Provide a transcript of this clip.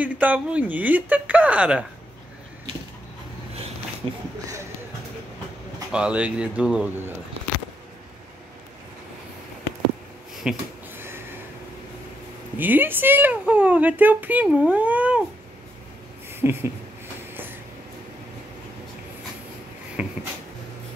Tá bonita, cara. Ó a alegria do Logan, galera. Ixi, Logan, teu primão.